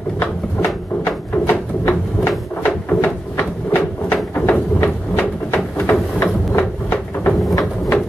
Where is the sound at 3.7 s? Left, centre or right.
Left.